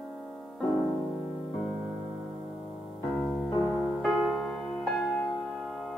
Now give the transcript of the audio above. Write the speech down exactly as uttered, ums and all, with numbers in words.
(no speech)